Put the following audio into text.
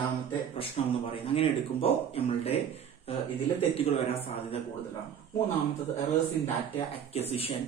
രണ്ടാമത്തെ പ്രശ്നം എന്ന് പറയുന്നത്. അങ്ങനെ എടുക്കുമ്പോൾ നമ്മളുടെ ഇതിലെ തെറ്റുകൾ വരാൻ സാധ്യത കൂടുതലാണ്. മൂന്നാമത്തത് errors in data acquisition.